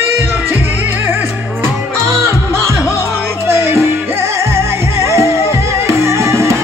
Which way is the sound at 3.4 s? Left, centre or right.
Right.